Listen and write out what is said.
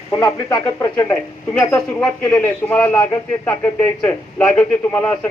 पण आपली ताकद प्रचंड आहे. तुम्ही आता सुरुवात केलेली आहे, तुम्हाला लागेल ते ताकद द्यायचं, लागेल ते तुम्हाला.